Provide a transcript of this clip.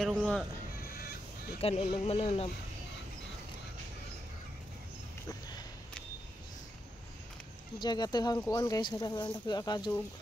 Pero nga di kan og mananap. Diya gatehang kuan guys, kanang anak akadyo.